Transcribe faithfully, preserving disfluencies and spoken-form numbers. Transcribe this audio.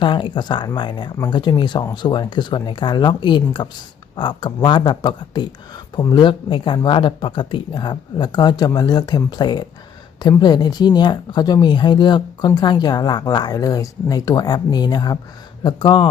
สร้างเอกสารใหม่เนี่ย มันก็จะมี สอง ส่วนคือส่วนในการล็อกอินกับอ่ากับวาดแบบปกติ ผมเลือกในการวาดแบบปกตินะครับ แล้วก็จะมาเลือก template template ในที่เนี้ยเขาจะมีให้เลือกค่อนข้างจะหลากหลายเลยในตัวแอปนี้นะครับ แล้วก็